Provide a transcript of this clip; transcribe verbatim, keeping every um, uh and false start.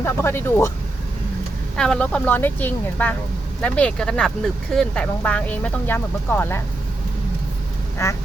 ถ้าไม่ค่อยได้ดู อ่ะมันลดความร้อนได้จริงเห็นป่ะ และเบรกก็กระหนับหนึบขึ้นแต่บางๆเองไม่ต้องย้ำเหมือนเมื่อก่อนแล้ว นะ